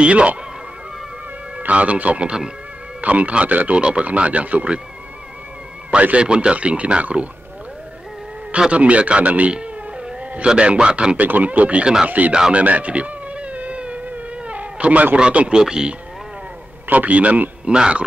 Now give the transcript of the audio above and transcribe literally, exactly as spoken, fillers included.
หลอก เท้าทั้งสองของท่าน ทำท่าจะกระโจนออกไปข้างหน้าอย่างสุดฤทธิ์ ไปให้พ้นจากสิ่งที่น่ากลัว ถ้าท่านมีอาการดังนี้ แสดงว่าท่านเป็นคนกลัวผีขนาดสี่ดาวแน่ๆทีเดียว ทำไมคนเราต้องกลัวผี เพราะผีนั้นน่ากลัว